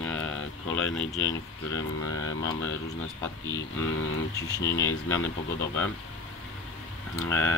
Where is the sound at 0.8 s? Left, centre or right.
Centre.